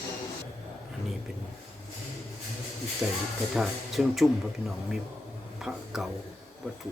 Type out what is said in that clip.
อันนี้เป็น ใจพระธาตุเชิงชุมครับพี่น้องมี พระเก่าวัตถุ